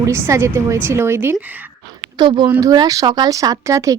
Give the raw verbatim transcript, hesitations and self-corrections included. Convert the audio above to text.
উড়িষ্যা যেতে হয়েছিল ওই দিন। তো বন্ধুরা, সকাল সাতটা থেকে।